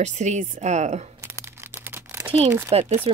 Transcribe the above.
Cities teams, but this